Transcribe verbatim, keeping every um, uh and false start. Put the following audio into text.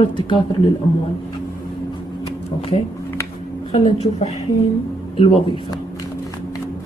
تكاثر للأموال. Okay، خلينا نشوف الحين الوظيفة.